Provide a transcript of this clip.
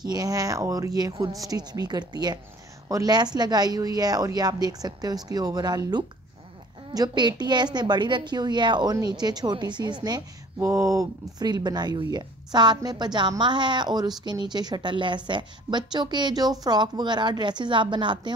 किए हैं और ये खुद स्टिच भी करती है और लेस लगाई हुई है। और ये आप देख सकते हो इसकी ओवरऑल लुक। जो पेटी है इसने बड़ी रखी हुई है और नीचे छोटी सी इसने वो फ्रिल बनाई हुई है। साथ में पजामा है और उसके नीचे शटल लेस है। बच्चों के जो फ्रॉक वगैरह ड्रेसेस आप बनाते हैं।